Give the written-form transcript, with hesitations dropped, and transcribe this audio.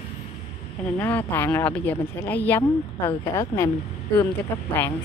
Cho nên nó tàn rồi. Bây giờ mình sẽ lấy giống từ cây ớt này mình ươm cho các bạn.